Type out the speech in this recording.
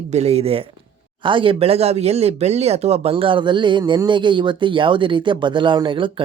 ಬೆಲೆ ಇದೆ. ಹಾಗೆ ಬೆಳಗಾವಿಯಲ್ಲಿ ಬೆಳ್ಳಿ ಅಥವಾ ಬಂಗಾರದಲ್ಲಿ ನಿನ್ನೆಗೆ ಇವತ್ತಿಗೆ ಯಾವುದೇ ರೀತಿಯ ಬದಲಾವಣೆಗಳು.